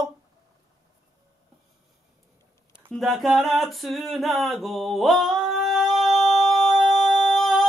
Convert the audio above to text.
う。だからつなごう。